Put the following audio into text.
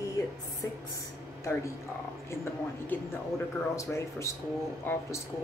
6:30 in the morning, getting the older girls ready for school, off to school.